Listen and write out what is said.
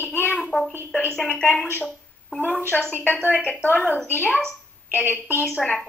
Bien poquito, y se me cae mucho, mucho, así tanto de que todos los días en el piso, en la